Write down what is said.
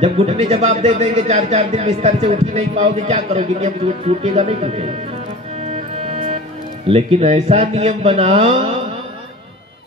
जब घुटने जवाब दे देंगे, 4-4 दिन बिस्तर से उठ ही नहीं पाओगे, क्या करोगे? नियम टूटेगा नहीं टूटेगा? लेकिन ऐसा नियम बनाओ।